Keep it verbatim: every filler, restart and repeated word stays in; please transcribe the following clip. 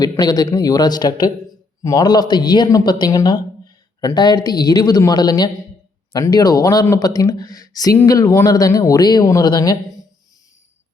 விற்பனைக்கு வந்துருக்குங்க Yuvraj tractor. Model of the இயர்னு பார்த்தீங்கன்னா ரெண்டாயிரத்தி இருபது மாடலுங்க. வண்டியோட ஓனர்னு பார்த்தீங்கன்னா சிங்கிள் ஓனர் தாங்க, ஒரே ஓனர் தாங்க.